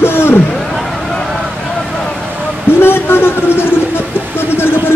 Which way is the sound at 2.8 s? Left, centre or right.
Left.